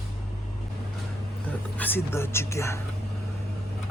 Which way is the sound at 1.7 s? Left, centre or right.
Centre.